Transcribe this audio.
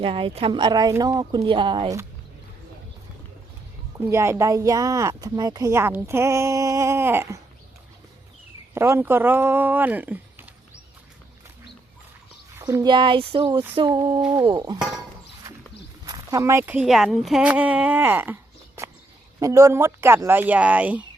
ยายทำอะไรนอคุณยาย คุณยายไดย่าทำไมขยันแท้ ร้อนก็ร้อน คุณยายสู้สู้ ทำไมขยันแท้ ไม่โดนมดกัดเหรอยาย